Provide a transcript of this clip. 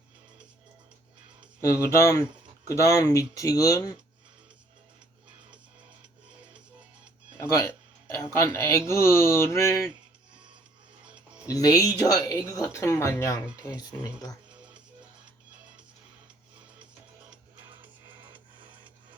그 다음 mythic은 약간 egg를 레이저 egg 같은 마냥 되어 있습니다.